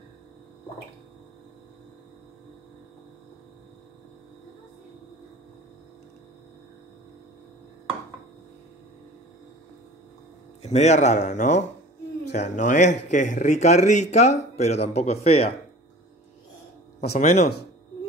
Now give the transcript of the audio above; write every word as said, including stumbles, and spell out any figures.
Es media rara, ¿no? O sea, no es que es rica rica, pero tampoco es fea. Más o menos.